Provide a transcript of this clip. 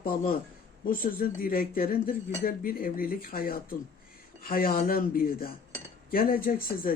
Kapalı. Bu sizin dileklerindir. Güzel bir evlilik hayatın. Hayalin bir de. Gelecek size.